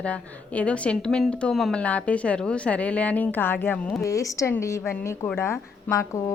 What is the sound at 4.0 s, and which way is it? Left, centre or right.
A woman's voice, left.